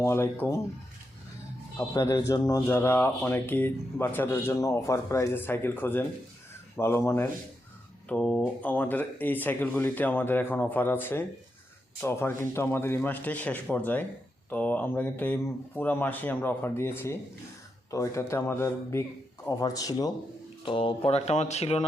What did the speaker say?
আলাইকুম। আপনাদের জন্য যারা অনেকেই বাচ্চাদের জন্য অফার প্রাইসে সাইকেল খোঁজেন ভালো মানের, তো আমাদের এই সাইকেলগুলিতে আমাদের এখন অফার আছে। তো অফার কিন্তু আমাদের এই মাসটাই শেষ পর্যায়ে। তো আমরা কিন্তু এই পুরা মাসেই আমরা অফার দিয়েছি। তো এটাতে আমাদের বিগ অফার ছিল। তো প্রোডাক্ট আমার ছিল না।